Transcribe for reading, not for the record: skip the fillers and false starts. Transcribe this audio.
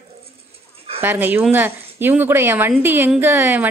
பாருங்க, இவங்க கூட என் வண்டி எங்கே.